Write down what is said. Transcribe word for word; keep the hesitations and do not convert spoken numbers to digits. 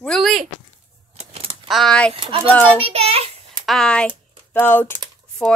Really? I vote. I'm a gummy bear. I vote for.